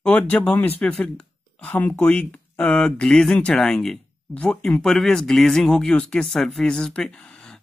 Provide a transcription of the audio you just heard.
और जब हम इस पे फिर हम कोई ग्लेजिंग चढ़ाएंगे, वो इम्परवियस ग्लेजिंग होगी उसके सरफेसेस पे।